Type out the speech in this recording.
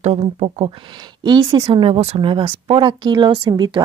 Todo un poco. Y si son nuevos o nuevas por aquí, los invito